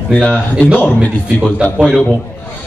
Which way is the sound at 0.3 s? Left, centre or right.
Centre.